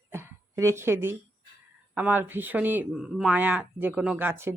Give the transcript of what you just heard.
রেখে দিই। আমার ভীষণই মায়া যে কোনো গাছের।